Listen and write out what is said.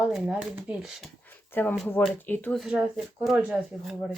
І навіть більше. Це вам говорить і туз жезлів, король жезлів говорить.